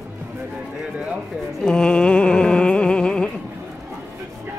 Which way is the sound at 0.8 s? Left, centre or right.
Centre.